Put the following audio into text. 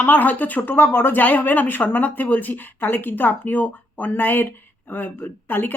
আমার হয়তো ছোটো বা বড় যাই হবেন, আমি সম্মানার্থে বলছি, তাহলে কিন্তু আপনিও অন্যায়ের তালিকা।